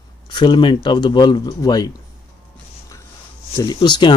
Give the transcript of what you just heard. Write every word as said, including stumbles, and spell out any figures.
Filament of the bulb Y. चलिए उसके।